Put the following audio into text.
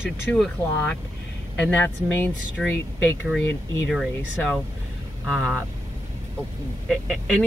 To 2 o'clock, and that's Main Street Bakery and Eatery. So any